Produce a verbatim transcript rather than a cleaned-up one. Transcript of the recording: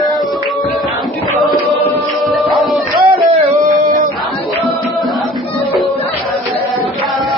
Amukole.